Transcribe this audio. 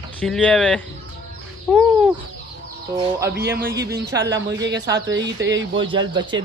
खिले हुए। तो अभी ये मुर्गी भी इंशाल्लाह मुर्गे के साथ होएगी तो ये भी बहुत जल्द बच्चे।